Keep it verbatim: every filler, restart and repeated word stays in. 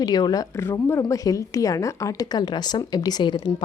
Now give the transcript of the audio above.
வீடியோவில் ரொம்ப ரொம்ப ஹெல்த்தியான ஆட்டுக்கால் ரசம் எப்படி செய்கிறதுன்னு.